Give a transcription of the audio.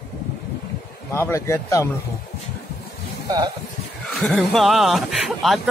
மாப்பிள்ளை கெத்தாம.